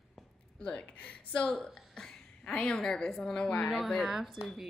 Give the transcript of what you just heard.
Look, so I am nervous. I don't know why. You don't have to be.